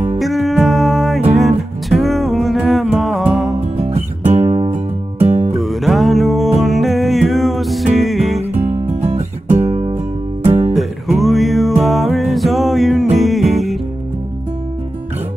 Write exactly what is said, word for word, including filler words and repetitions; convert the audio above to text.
You're lying to them all. But I know one day you will see that who you are is all you need.